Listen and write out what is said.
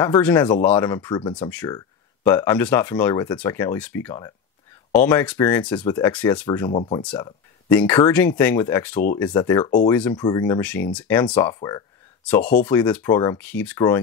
That version has a lot of improvements, I'm sure, but I'm just not familiar with it, so I can't really speak on it. All my experience is with XCS version 1.7. The encouraging thing with xTool is that they are always improving their machines and software, so hopefully this program keeps growing.